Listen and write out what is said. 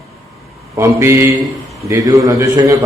পম্পি, দিদুন ওদের সঙ্গে।